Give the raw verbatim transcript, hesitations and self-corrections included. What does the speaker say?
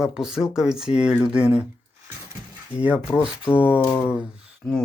Посилка від цієї людини. І я просто, ну,